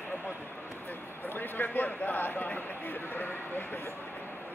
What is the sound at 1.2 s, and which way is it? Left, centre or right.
Speech, left.